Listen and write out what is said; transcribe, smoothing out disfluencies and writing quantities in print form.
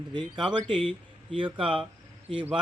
కాబట్టి ఈ యొక్క ఈ.